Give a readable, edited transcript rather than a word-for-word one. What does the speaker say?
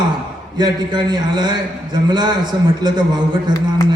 या ठिकाणी आलाय, जमलाय असं म्हटलं तर वावगं ठरणार नाही.